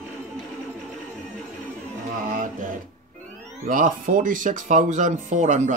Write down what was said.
Ah, dead. You are 46,400.